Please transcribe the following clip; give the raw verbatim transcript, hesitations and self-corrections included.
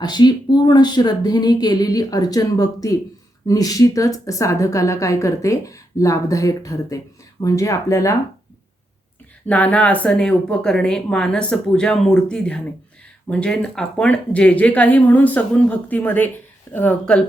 अशी पूर्ण श्रद्धेने केलेली अर्चन भक्ती निश्चितच साधकाला काय करते? लाभदायक ठरते. म्हणजे आपल्याला नाना आसने, उपकरणे, मानस पूजा, मूर्ती ध्याने, म्हणजे आपण जे जे काही म्हणून सगुण भक्तीमध्ये कल्प.